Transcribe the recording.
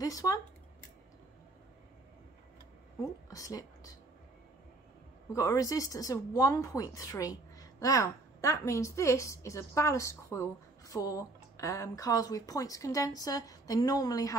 This one, oh, I slipped. We've got a resistance of 1.3. Now, that means this is a ballast coil for cars with points condenser. They normally have